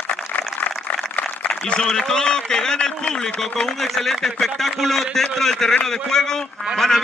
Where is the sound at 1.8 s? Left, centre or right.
Centre.